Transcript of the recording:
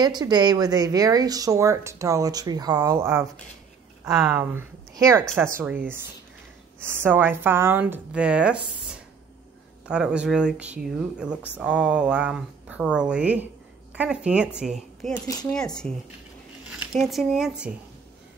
Here today with a very short Dollar Tree haul of hair accessories. So I found this. Thought it was really cute. It looks all pearly. Kind of fancy. Fancy schmancy. Fancy Nancy.